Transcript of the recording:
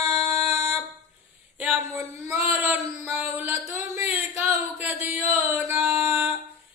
এমন মরণ মাওলা তুমি কাউকে দিও না।